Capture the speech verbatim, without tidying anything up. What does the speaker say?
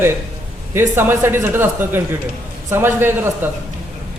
हे समाजासाठी झटत असतात कंटिन्यू, समाज काय करत असतात.